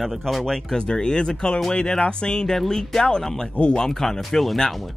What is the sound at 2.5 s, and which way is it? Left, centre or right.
Speech, centre.